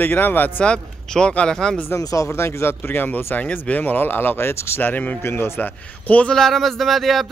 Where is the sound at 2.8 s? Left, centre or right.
Left.